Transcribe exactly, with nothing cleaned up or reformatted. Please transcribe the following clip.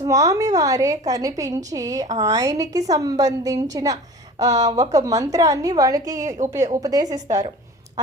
స్వామివారే కనిపించి ఆయనకి సంబంధించిన ఒక మంత్రాన్ని వాళ్ళకి ఉప ఉపదేశిస్తారు.